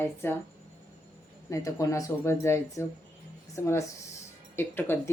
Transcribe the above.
जायचा, नाही तर कोणासोबत जायचं. असं मला एकटं कधी.